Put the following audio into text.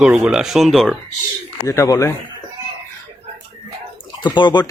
গরুগুলা সুন্দর যেটা বলে। তো পরবর্তী।